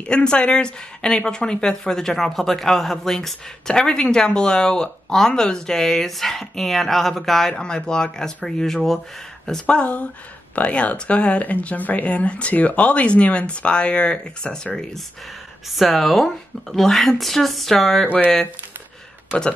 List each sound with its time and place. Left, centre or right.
0.0 s speech: centre
7.5 s speech: centre
9.7 s speech: left
15.7 s speech: centre